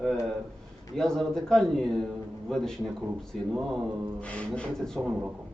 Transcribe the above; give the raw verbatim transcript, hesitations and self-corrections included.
Е, Я за радикальні винищення корупції, але не тридцять сьомим роком.